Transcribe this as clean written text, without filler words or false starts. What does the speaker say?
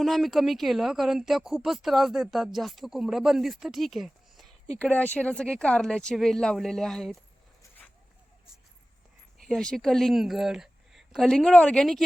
म्हणून आम्ही कमी केलं, कारण त्या खूपच त्रास देतात जास्त कोंबड्या. बंदिस्त ठीक आहे. इकडे असे ना सगळे कारल्याचे वेल लावलेले आहेत. हे असे कलिंगड, कलिंगड ऑर्गॅनिक.